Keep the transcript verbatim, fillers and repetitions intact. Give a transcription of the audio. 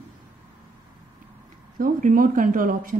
So remote control option.